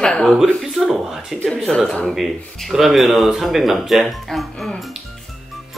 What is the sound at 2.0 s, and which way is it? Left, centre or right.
Speech, centre.